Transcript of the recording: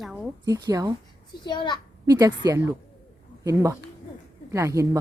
ยว สีเขียว สีเขียวละ มีจักเสียนลูก เห็นบ่ล่ะเห็นบ่